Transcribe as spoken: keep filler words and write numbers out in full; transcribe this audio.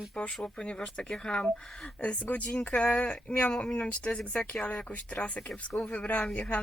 Poszło, ponieważ tak jechałam z godzinkę. Miałam ominąć te zygzaki, ale jakąś trasę kiepską wybrałam. Jechałam.